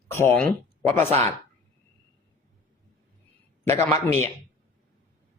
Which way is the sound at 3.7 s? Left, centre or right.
Centre.